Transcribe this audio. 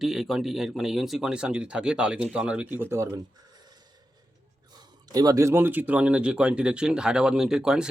এই কয়েনটি মানে UNC condition যদি থাকে তাহলে কিন্তু আপনারা বিক্রি করতে পারবেন। এবার দেশবন্ধু চিত্তরঞ্জনের যে কয়েনটি দেখছেন, হায়দ্রাবাদ মিন্টের কয়েন।